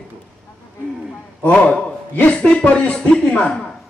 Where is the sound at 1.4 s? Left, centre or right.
Left.